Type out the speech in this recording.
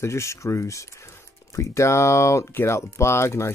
They're just screws. Put it down, get out the bag, nice.